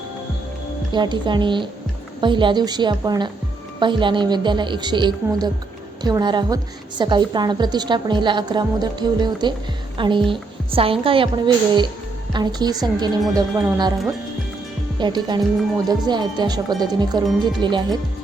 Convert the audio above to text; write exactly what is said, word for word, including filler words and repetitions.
या ठिकाणी पहिल्या दिवशी आपण पहिल्या नैवेद्याला एकशे एक मोदक ठेवणार आहोत. सकाळी प्राणप्रतिष्ठापनेला अकरा मोदक ठेवले होते आणि सायंकाळी आपण वेगळे आणखी संख्येने मोदक बनवणार आहोत. या ठिकाणी मी मोदक जे आहेत ते अशा पद्धतीने करून घेतलेले आहेत.